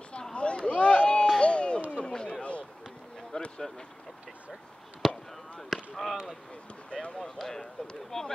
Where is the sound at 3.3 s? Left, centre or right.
Left.